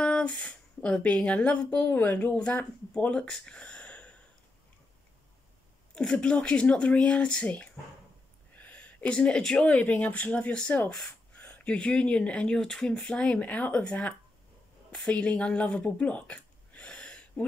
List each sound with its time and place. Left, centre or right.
0.0 s speech: centre
5.9 s speech: centre
14.9 s a sound: centre